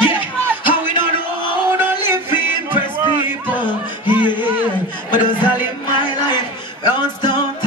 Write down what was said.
Yeah, how we don't know, don't live impress people. Yeah, but just I live my life round stone.